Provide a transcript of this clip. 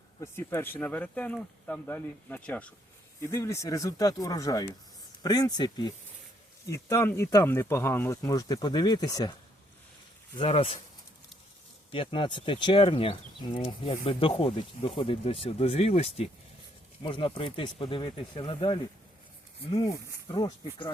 Ось ці перші на веретено, там далі на чашу. І дивлюсь результат урожаю. В принципі, і там, і там непогано. От можете подивитися. Зараз 15 червня, ну, якби доходить до цього, до зрілості. Можна пройтись, подивитися надалі. Ну, трошки краще.